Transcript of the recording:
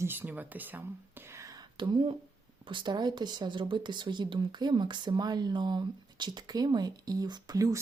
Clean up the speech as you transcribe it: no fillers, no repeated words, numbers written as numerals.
Здійснюватися. Тому постарайтеся зробити свої думки максимально чіткими і в плюс.